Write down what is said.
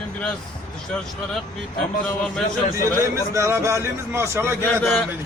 Biraz dışarı çıkarak bir temiz hava almaya çalışıyorlar. Birliğimiz, beraberliğimiz maşallah yine devam ediyor.